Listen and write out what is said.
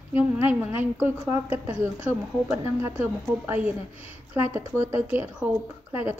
ខ្ញុំមួយថ្ងៃមួយថ្ងៃអង្គុយខ្វល់គិតតែរឿងធ្វើម្ហូប អត់ដឹងថាធ្វើម្ហូបអីទេ ខ្លាចតែធ្វើទៅគេអត់ហូប ខ្លាចតែ។